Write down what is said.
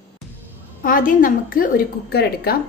ആദ്യം നമുക്ക് ഒരു കുക്കർ എടുക്കാം.